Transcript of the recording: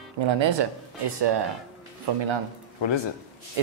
Milanese is from Milan. What is it?